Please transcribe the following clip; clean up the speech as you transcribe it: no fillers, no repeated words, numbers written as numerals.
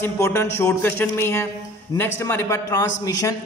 Important short question में ही है। Next हमारे पास ट्रांसमिशन।